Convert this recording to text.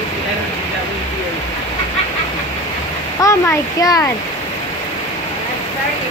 Oh my God. That's very.